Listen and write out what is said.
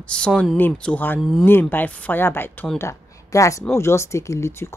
Surname to her name by fire by thunder. Guys, make we just take a little.